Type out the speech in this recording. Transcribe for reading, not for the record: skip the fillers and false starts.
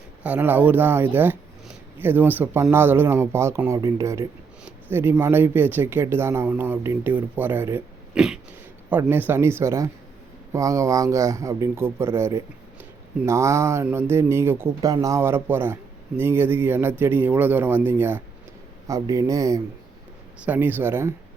அதனால் அவர் தான் இதை எதுவும் பண்ணாத அளவுக்கு நம்ம பார்க்கணும் அப்படின்றாரு. சரி, மனைவி பேச்சை கேட்டு தான் ஆகணும் அப்படின்ட்டு இவர் போகிறாரு. உடனே சனீஸ்வரன் வாங்க வாங்க அப்படின்னு கூப்பிட்றாரு. நான் வந்து நீங்கள் கூப்பிட்டா நான் வரப்போகிறேன், நீங்கள் எதுக்கு என்னை தேடி இவ்வளோ தூரம் வந்தீங்க அப்படின்னு சனீஸ்வரன்.